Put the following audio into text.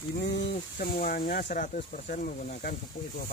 Ini semuanya 100% menggunakan pupuk Eco.